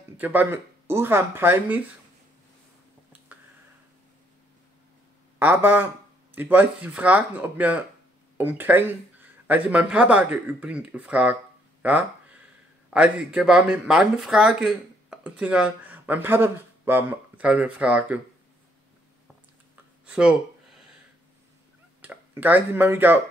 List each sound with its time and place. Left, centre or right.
0.2 s speech: centre
5.4 s speech: centre
11.8 s a sound: centre
12.9 s speech: centre
19.7 s a sound: centre
22.0 s speech: centre